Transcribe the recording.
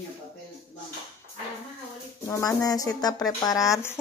Nomás necesita prepararse.